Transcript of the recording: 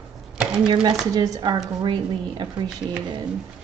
And your messages are greatly appreciated.